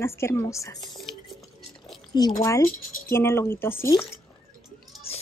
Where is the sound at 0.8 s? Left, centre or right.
Centre.